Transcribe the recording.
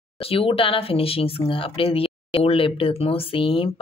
க்யூட்டான ஃபினிஷிங்ஸுங்க. அப்படியே கோல்டில் எப்படி இருக்குமோ சேம்.